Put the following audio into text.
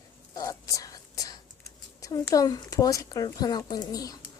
아차, 아차. 점점 보라 색깔로 변하고 있네요.